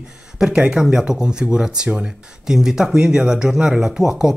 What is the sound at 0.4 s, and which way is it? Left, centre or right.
Speech, centre.